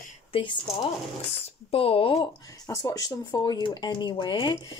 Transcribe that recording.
this box, but I swatched them for you anyway.